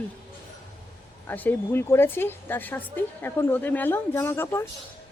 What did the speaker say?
আর সেই ভুল করেছি, তার শাস্তি এখন রোদে মেলো জামা কাপড়।